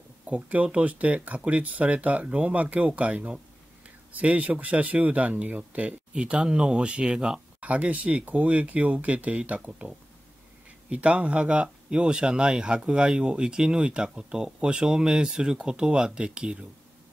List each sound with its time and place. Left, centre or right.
0.3 s speech: right